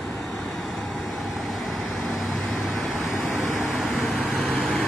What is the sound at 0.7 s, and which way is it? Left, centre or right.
Vehicle, centre.